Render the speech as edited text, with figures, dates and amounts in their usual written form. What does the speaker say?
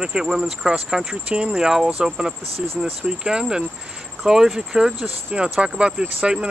Connecticut women's cross-country team. The Owls open up the season this weekend. And Chloe, if you could, just talk about the excitement.